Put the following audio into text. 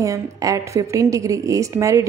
a.m. at 15 degree east meridian.